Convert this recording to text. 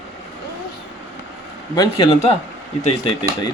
बंद केलं ना तो? इथं इथं इथं इथं.